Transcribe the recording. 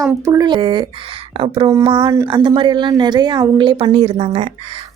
புல்லில் அப்புறம் மான் அந்த மாதிரியெல்லாம் நிறையா அவங்களே பண்ணியிருந்தாங்க.